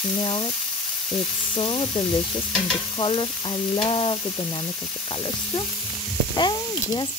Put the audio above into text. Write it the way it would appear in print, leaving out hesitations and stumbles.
Smell it. It's so delicious, and the colors, I love the dynamic of the colors too. And yes,